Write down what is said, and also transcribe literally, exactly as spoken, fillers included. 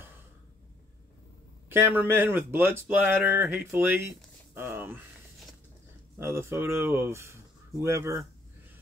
Cameraman with blood splatter, Hateful Eight. Um, another photo of whoever.